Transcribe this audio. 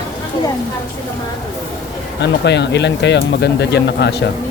Ilan? Ano kaya, ilan kaya ang maganda dyan na kasya?